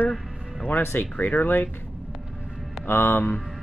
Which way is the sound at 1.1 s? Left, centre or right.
Left.